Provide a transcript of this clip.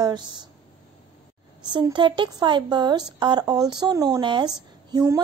Synthetic fibers are also known as human.